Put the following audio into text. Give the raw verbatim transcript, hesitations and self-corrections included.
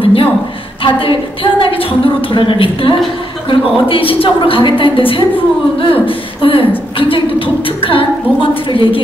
다들 태어나기 전으로 돌아가겠다. 그리고 어디 시점으로 가겠다 했는데 세 분은 네, 굉장히 또 독특한 모먼트를 얘기해.